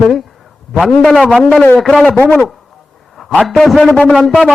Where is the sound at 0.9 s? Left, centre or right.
Centre.